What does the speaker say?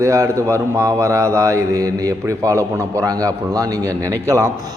அடுத்து வருமா வராதா, இது என்ன எப்படி ஃபாலோ பண்ண போகிறாங்க அப்படின்லாம் நீங்கள் நினைக்கலாம்.